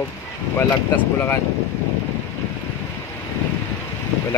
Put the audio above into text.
Balagtas, Bulacan.